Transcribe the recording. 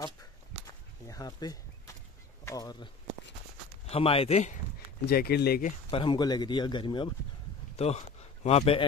आप यहाँ पे, और हम आए थे जैकेट लेके, पर हमको लग रही है गर्मी अब, तो वहाँ पे।